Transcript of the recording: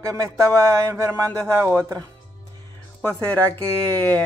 Que me estaba enfermando esa otra. ¿O será que